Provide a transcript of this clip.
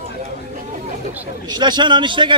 İşlə Kənan, işlə.